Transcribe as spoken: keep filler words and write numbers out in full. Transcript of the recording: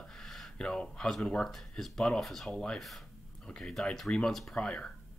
You know, husband worked his butt off his whole life. Okay, died three months prior.